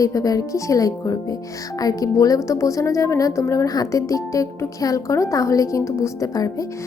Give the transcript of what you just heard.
এইভাবে আর কি সেলাই করবে। আর কি বলে তো বোঝানো যাবে না, তোমরা আমার হাতের দিকটা একটু খেয়াল করো তাহলে কিন্তু বুঝতে পারবে।